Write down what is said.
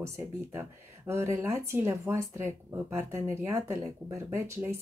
Deosebită. Relațiile voastre, parteneriatele cu berbeci, lei.